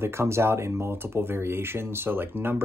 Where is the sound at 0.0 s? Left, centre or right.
Right.